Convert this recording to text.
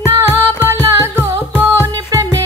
না বলা গোপন প্রেমে।